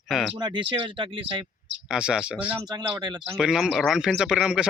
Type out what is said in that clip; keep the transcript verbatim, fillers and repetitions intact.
हा. पुन्हा ढेसे टाकली साहेब. असं असं परिणाम चांगला वाटायला चांगला. परिणाम, रॉनफेनचा परिणाम कसा?